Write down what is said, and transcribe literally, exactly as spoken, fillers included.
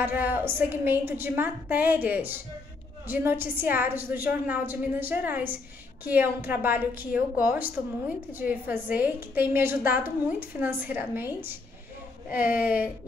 O segmento de matérias de noticiários do Jornal de Minas Gerais, que é um trabalho que eu gosto muito de fazer, que tem me ajudado muito financeiramente. É,